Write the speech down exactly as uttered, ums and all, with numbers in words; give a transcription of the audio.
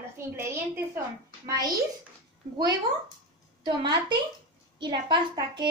Los ingredientes son maíz, huevo, tomate y la pasta que